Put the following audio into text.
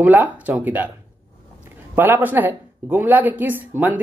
गुमला चौकीदार। पहला प्रश्न है, गुमला के किस मंदिर